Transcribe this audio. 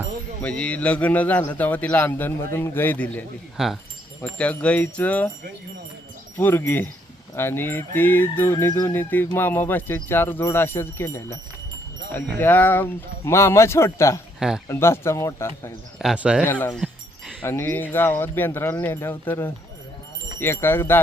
म्हणजे लग्न झालं तेव्हा तिला आंदणमधून गाय दिलेली. मग त्या गाईचं पोरगी आणि ती दोन्ही दोन्ही ती मामा भाषे चार जोड अशाच केलेल्या आणि त्या मामा छोटा आणि भाचा मोठा असायचा. असं आहे. त्याला आणि गावात बेंद्राला नेल्यावर तर एका.